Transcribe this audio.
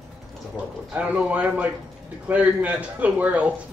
It's a horrible experience. I don't know why I'm like declaring that to the world.